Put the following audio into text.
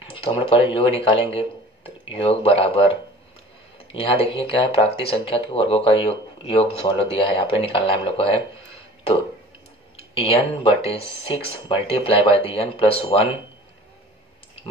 तो हम लोग पहले योग निकालेंगे, तो योग बराबर यहाँ देखिए क्या है, प्राकृतिक संख्या के वर्गों का योग समझ लो दिया है, यहाँ पे निकालना है हम लोग को है। तो n बटे 6 multiply by the n plus 1।